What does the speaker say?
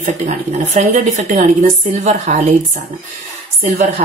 Defect കാണിക്കുന്നതാണ്. ഫ്രങ്കൽ defect കാണിക്കുന്ന silver halides ആണ്. സിൽവർ.